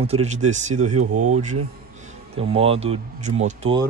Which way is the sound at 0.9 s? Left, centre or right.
Right.